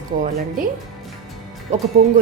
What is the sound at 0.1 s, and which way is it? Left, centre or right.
Speech, right.